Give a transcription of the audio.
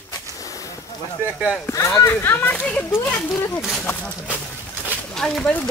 আমার থেকে দুই হাত দূরে থাকে।